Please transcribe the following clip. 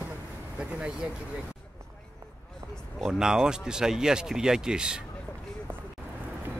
Με την Αγία Κυριακή. Ο ναός της Αγίας Κυριακής.